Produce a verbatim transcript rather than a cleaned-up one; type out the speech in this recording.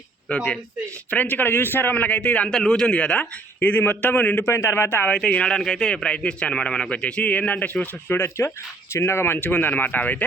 Okay friends, ఇక్కడ చూసినారు మనకైతే ఇది అంతా లూజ్ ఉంది కదా. ఇది మొత్తం నిండిపోయిన తర్వాత అవైతే వినడానికి అయితే ప్రయత్నిస్తాను అనమాట. మనకు వచ్చేసి ఏంటంటే చూ చూడొచ్చు, చిన్నగా మంచిగా ఉంది అనమాట అవైతే.